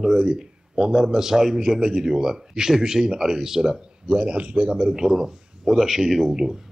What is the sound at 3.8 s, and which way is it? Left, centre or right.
A man's voice, right.